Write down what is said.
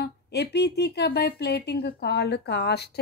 Epitheca by plating called.